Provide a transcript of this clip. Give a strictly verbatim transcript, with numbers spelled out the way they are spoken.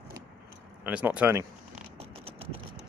And it's not turning.